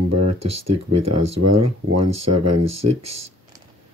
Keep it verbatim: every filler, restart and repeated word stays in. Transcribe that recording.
Number to stick with as well, one seven six.